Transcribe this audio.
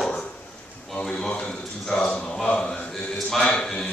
When we look into 2011, it's my opinion.